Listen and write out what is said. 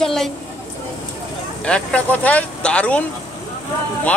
একটা কথায় দারুণ।